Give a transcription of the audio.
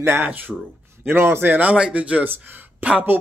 Natural. You know what I'm saying? I like to just pop